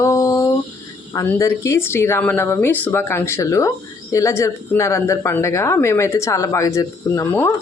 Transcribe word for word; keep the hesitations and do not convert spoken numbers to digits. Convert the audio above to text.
అందరికీ శ్రీరామనవమి శుభాకాంక్షలు. ఎలా జరుపుకున్నారు అందరు పండగ? మేమైతే చాలా బాగా జరుపుకున్నాము.